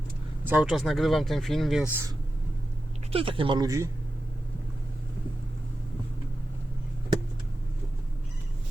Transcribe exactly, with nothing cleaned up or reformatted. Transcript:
Cały czas nagrywam ten film, więc tutaj tak nie ma ludzi.